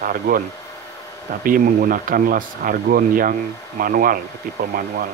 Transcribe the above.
argon, tapi menggunakan las argon yang manual, tipe manual.